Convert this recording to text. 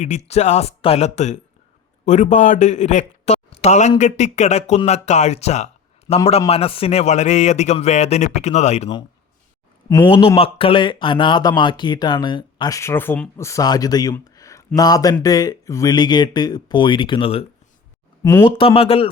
ഇടിച്ച ആ സ്ഥലത്ത് ഒരുപാട് രക്തം തളം കെട്ടിക്കിടക്കുന്ന കാഴ്ച നമ്മുടെ മനസ്സിനെ വളരെയധികം വേദനിപ്പിക്കുന്നതായിരുന്നു. മൂന്ന് മക്കളെ അനാഥമാക്കിയിട്ടാണ് അഷ്റഫും സാജിദയും നാഥന്റെ വിളികേട്ട് പോയിരിക്കുന്നത്. മൂത്ത മകൾ.